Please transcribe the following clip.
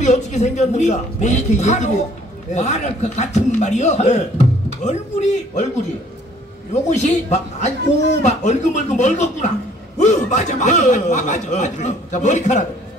어떻게 생겼는가? 뭐 이렇게 얘기를 바로 말할 것 같으면 말이요. 네. 얼굴이 요것이 막 아이고 막 얼금얼금 멀었구나. 맞아. 자, 머리카락.